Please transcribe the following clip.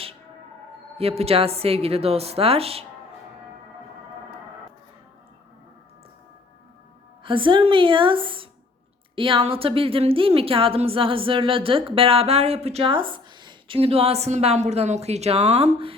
Yapacağız sevgili dostlar. Hazır mıyız? İyi anlatabildim değil mi? Kağıdımızı hazırladık. Beraber yapacağız. Çünkü duasını ben buradan okuyacağım.